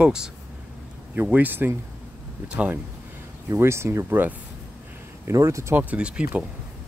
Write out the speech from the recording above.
Folks, you're wasting your time. You're wasting your breath. In order to talk to these people,